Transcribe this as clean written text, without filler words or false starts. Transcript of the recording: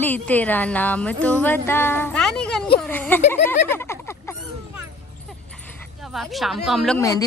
तेरा नाम तो बता। अब आप शाम को हम लोग मेहंदी।